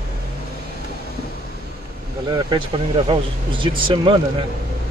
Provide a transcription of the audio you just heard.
A galera pede para mim gravar os dias de semana, né?